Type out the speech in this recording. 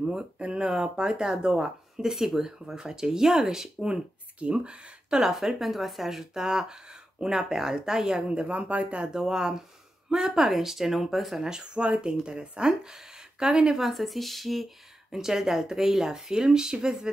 În partea a doua, desigur, vor face iarăși un schimb, tot la fel pentru a se ajuta una pe alta, iar undeva în partea a doua mai apare în scenă un personaj foarte interesant care ne va însoți și în cel de-al treilea film și veți vedea.